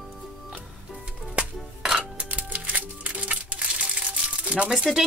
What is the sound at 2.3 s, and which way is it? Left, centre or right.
Music, right.